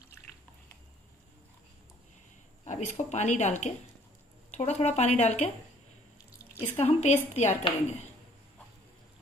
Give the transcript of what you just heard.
अब इसको पानी डाल के, थोड़ा थोड़ा पानी डाल के इसका हम पेस्ट तैयार करेंगे।